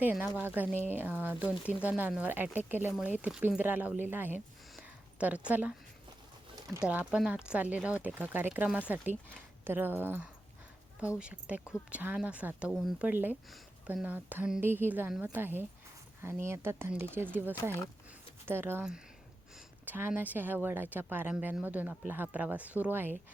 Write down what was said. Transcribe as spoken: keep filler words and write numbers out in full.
ते ना वाघाने दोन तीन जणांवर अटॅक केल्यामुळे ते पिंजरा लावलेला आहे. तर चला, तर आपण आज चाललेलो आहोत एका कार्यक्रमासाठी. तर पाहू शकताय, खूप छान असं आता ऊन पडलं आहे, पण थंडीही जाणवत आहे आणि आता थंडीचेच दिवस आहेत. तर छान अशा ह्या वडाच्या पारंब्यांमधून आपला हा प्रवास सुरू आहे.